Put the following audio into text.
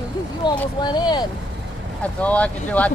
Because you almost went in. That's all I can do. I